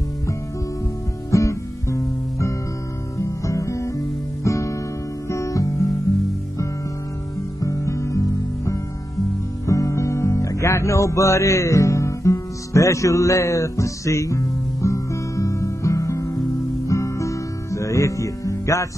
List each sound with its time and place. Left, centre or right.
1.3 s music: left
3.2 s guitar: left
5.3 s music: left
7.6 s music: left